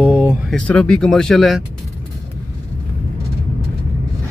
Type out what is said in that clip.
तो इस तरफ भी कमर्शियल है।